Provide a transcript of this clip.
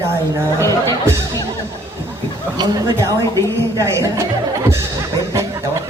ได้นะ เจ๊คิง มึงก็จะเอาให้ดีให้ได้นะเป็นแต่ว่า